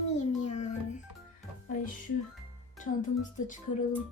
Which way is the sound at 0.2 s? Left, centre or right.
Centre.